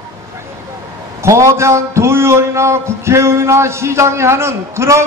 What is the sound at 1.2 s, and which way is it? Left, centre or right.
A man's voice, right.